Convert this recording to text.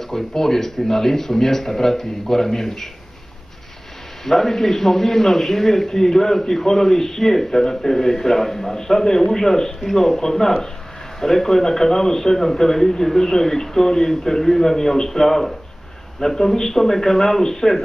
Povijesti na licu mjesta prati Goran Milić. Navikli smo mirno živjeti i gledati horor iz svijeta na TV ekranima, a sada je užas stigao kod nas, rekao je na kanalu 7 televizije države Viktorije intervjuirani Australac. Na tom istome kanalu 7.